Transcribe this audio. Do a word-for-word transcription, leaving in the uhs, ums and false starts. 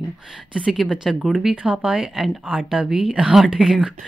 हूँ, जिससे कि बच्चा गुड़ भी खा पाए एंड आटा भी, आटे के।